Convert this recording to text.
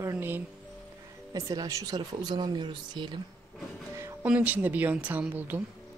Örneğin mesela şu tarafa uzanamıyoruz diyelim. Onun için de bir yöntem buldum.